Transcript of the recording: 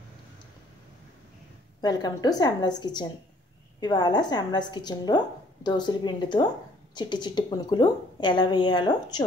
Welcome to Shyamala's kitchen. ఇవాళ శ్యామలాస్ కిచెన్లో దోసల పిండితో చిట్టి చిట్టి పునుకులు ఎలా వేయాలో.